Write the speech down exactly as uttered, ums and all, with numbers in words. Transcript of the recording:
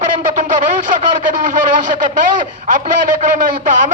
पर्यंत तुमचा भविष्य काळ कधी उज्ज्वल होऊ शकत नाही. आपल्या लेकरांना इथं.